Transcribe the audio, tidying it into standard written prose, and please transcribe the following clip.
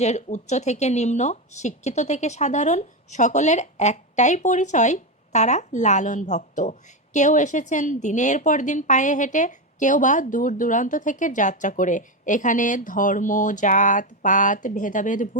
উচ্চ থেকে নিম্ন, শিক্ষিত থেকে সাধারণ, সকলের একটাই পরিচয়, তারা লালন ভক্ত। কেউ এসেছেন দিনের পর দিন পায়ে হেঁটে, কেউ বা দূর দূরান্ত থেকে যাত্রা করে। এখানে ধর্ম, জাত, পাত ভেদাভেদ।